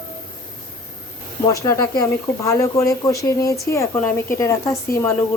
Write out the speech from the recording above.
মশলাটাকে আমি খুব ভালো করে কষিয়ে নিয়েছি। এখন আমি কেটে রাখা সিম আলুগুলো।